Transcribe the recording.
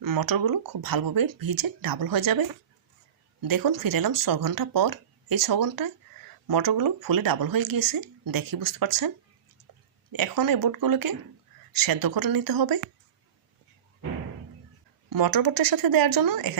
মটরগুলো খুব ভালোভাবে ভিজে ডাবল হয়ে যাবে। দেখুন, ফিরে এলাম 6 ঘন্টা পর। এই 6 ঘন্টায় মটরগুলো ফুলে ডাবল হয়ে গিয়েছে, দেখে বুঝতে পারছেন। এখন এই বুটগুলোকে সেদ্ধ করে নিতে হবে। মটর বুটের সাথে দেওয়ার জন্য এখানে।